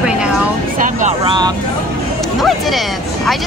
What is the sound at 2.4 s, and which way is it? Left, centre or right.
Speech, centre.